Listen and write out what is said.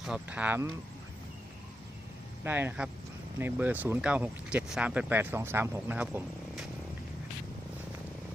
สอบถาม ได้นะครับ ในเบอร์ 0967388236 นะครับผม